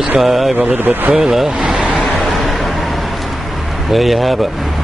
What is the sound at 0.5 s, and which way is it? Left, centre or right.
Speech, right.